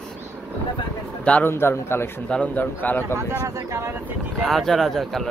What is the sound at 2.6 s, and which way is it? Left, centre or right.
Speech, left.